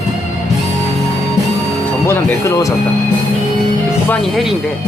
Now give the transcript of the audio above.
전보단 매끄러워졌다. 후반이 헬인데.